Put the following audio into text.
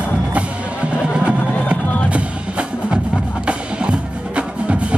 (no speech)